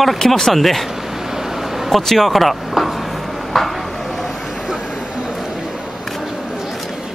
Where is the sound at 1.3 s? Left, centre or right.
Centre.